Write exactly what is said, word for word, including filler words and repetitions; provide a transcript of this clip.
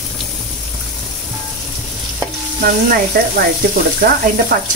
നന്നായിട്ട് വഴറ്റി കൊടുക്കുക. അതിന്റെ പച്ച